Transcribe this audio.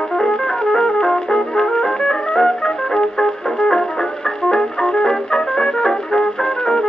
(no speech)